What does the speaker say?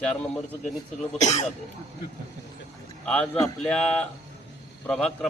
4 नंबरचं गणित सगळं बसून जातं. आज आपल्या प्रभाग.